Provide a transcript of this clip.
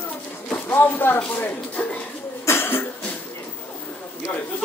Два удара вперед.